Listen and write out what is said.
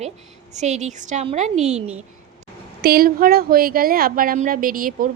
সেই রিস্কটা আমরা নিইনি। তেল ভরা হয়ে গেলে আবার আমরা বেরিয়ে পড়ব।